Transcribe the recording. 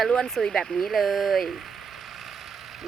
ร่วนซุยแบบนี้เลย